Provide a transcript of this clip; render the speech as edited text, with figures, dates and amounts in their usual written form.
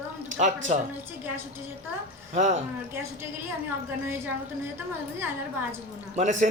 দুটো অপারেশন হয়েছে, গ্যাস উঠে যেত। হ্যাঁ। গ্যাস উঠে গেলে আমি অজ্ঞান হয়ে যাওয়ার মতন হয়ে যেতাম, মাঝে মাঝে আমি আর বাঁচবো না। মানে।